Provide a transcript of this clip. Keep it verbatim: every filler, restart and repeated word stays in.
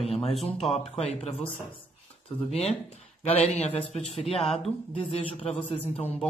Mais um tópico aí pra vocês. Tudo bem? Galerinha, véspera de feriado, desejo pra vocês então um bom